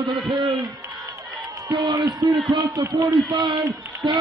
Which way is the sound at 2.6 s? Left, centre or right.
Right.